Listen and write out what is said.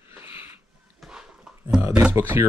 These books here